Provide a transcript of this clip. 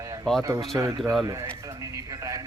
పాత ఉత్సవ విగ్రహాలు.